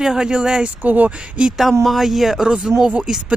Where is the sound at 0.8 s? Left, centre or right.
Right.